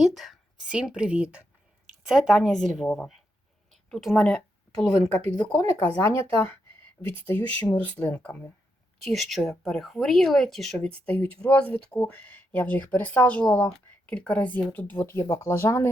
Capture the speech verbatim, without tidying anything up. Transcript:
Всім привіт! Це Таня зі Львова. Тут у мене половинка підвіконника зайнята відстаючими рослинками. Ті, що перехворіли, ті, що відстають в розвитку, я вже їх пересаджувала кілька разів. Тут от є баклажани.